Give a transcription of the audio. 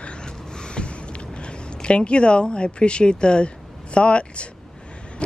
Thank you though. I appreciate the thought.